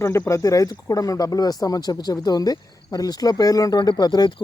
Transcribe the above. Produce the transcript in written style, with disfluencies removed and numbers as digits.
ప్రతి రైతుకు కూడా మేము డబ్బులు వేస్తామని చెప్పి చెబుతూ ఉంది. మరి లిస్టులో పేర్లు ఉన్నటువంటి ప్రతి రైతుకు.